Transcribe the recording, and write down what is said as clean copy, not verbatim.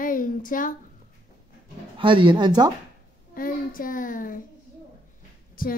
أنت. حاليا أنت. أنت.